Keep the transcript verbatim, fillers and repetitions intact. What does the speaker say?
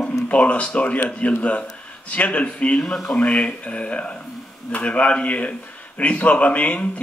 Un po' la storia del, sia del film come eh, delle varie ritrovamenti.